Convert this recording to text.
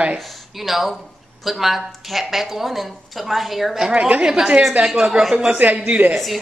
You know, put my cap back on and put my hair back on. All right, go ahead and put your hair back on, girl. We want to see how you do that. See